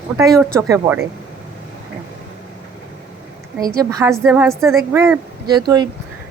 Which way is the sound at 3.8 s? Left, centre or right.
Centre.